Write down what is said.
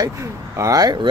All right.